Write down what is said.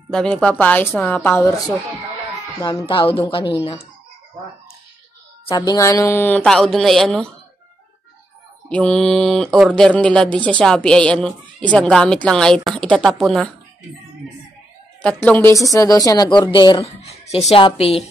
Dami nagpapaayos ng power saw. Daming tao doon kanina. Sabi nga nung tao doon ay ano, yung order nila din sa Shopee ay ano, isang gamit lang ay itatapon na. 3 beses na daw siya nag-order sa Shopee.